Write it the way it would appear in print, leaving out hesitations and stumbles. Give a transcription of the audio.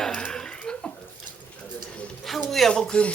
한국에 여보 그.